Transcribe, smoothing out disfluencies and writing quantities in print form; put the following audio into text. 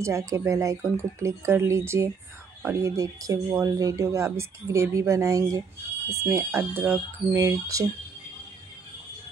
जाके bell icon को click कर लीजिए। और ये देखिए बॉल रेडी हो गया। अब इसकी ग्रेवी बनाएंगे। इसमें अदरक, मिर्च।